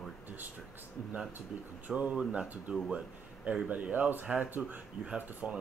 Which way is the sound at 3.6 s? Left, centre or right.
Right.